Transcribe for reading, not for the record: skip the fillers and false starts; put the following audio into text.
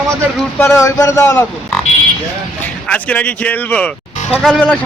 আমাদের রুট পারে ওই পারে যাওয়া লাগবে। আজকে নাকি খেলবো। সকালবেলা।